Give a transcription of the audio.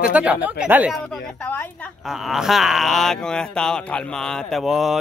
Te toca. Dale. Con esta vaina. Ajá, con esta. Cálmate vos.